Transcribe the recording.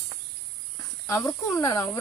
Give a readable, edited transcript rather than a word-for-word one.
അവർക്കും ഉണ്ടാണ്.